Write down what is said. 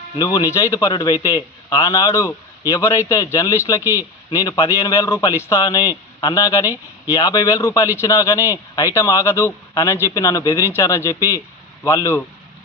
నువ్వు నిజాయితీపరుడివైతే ఆనాడు ఎవరైతే జర్నలిస్టులకి నేను 15,000 రూపాయలు ఇస్తా అని అన్నా కానీ 50,000 రూపాయలు ఇచ్చినా కానీ ఐటమ్ ఆగదు అని చెప్పి నన్ను బెదిరించారని చెప్పి వాళ్ళు.